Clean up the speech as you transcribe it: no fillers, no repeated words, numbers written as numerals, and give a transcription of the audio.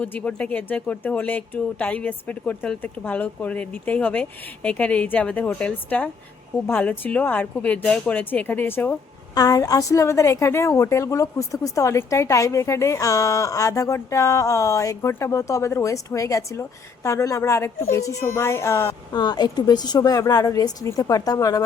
জীবনটাকে এনজয় করতে হলে, একটু টাইম স্পেন্ড করতে হলে তো একটু ভালো করে নিতেই হবে। এখানে এই যে আমাদের হোটেলসটা খুব ভালো ছিল আর খুব এনজয় করেছি এখানে এসেও। আর আসলে আমাদের এখানে হোটেলগুলো খুঁজতে খুঁজতে অনেকটাই টাইম এখানে আধা ঘন্টা 1 ঘন্টা মতো আমাদের ওয়েস্ট হয়ে গেছিলো। তা নাহলে আমরা আর একটু বেশি সময় আমরা আরও রেস্ট নিতে পারতাম। আর।